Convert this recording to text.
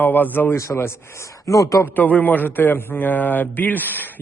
У вас залишилась. Ну, тобто ви можете більш.